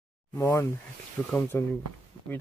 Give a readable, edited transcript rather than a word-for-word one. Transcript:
Moin, herzlich willkommen zu einem